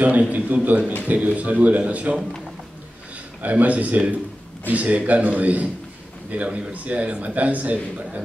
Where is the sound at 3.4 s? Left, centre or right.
Right.